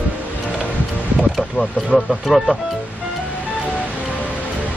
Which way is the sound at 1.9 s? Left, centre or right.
Centre.